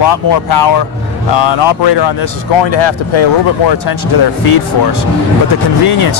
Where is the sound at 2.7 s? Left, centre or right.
Left.